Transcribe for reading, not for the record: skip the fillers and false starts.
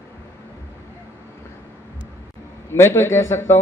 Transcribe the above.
मैं तो ये कह सकता हूँ।